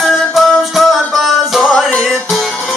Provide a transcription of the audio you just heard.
Po shkon pazarit.